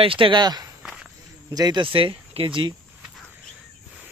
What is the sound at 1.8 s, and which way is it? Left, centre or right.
Speech, right.